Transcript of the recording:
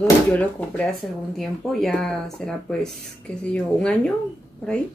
Yo los compré hace algún tiempo, ya será pues, qué sé yo, un año por ahí.